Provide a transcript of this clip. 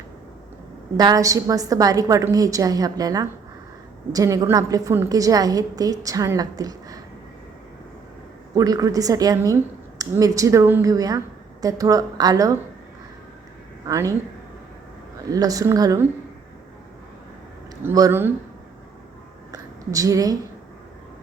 डाळ अशी मस्त बारीक वाटून घ्यायची आहे आपल्याला, जेणेकरून आपले फुनके जे आहेत ते छान लागतील. पुढील कृतीसाठी आम्ही मिरची दळून घेऊया. त्यात थोडं आलं आणि लसूण घालून वरून जिरे.